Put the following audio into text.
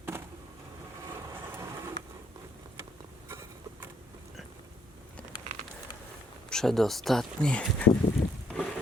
Przedostatni.